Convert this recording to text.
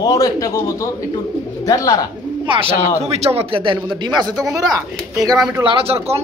বড় একটা কবুতর, একটু দেড় লারা। মাশাআল্লাহ, খুবই চমৎকার। দেখেন বন্ধু, ডিম আছে তো বন্ধুরা, এখানে আমি একটু লাড়াচাড়া কম।